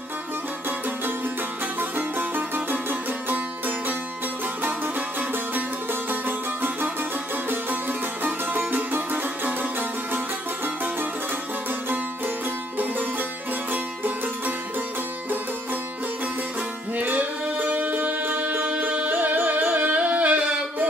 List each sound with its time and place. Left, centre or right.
1.8 s music: right
6.0 s music: right
8.2 s music: right
13.7 s music: right
16.9 s music: right